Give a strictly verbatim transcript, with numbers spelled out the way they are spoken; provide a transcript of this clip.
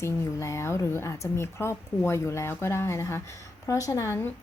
ๆ อยู่แล้ว หรืออาจจะมีครอบครัวอยู่แล้วก็ได้นะคะ เพราะฉะนั้น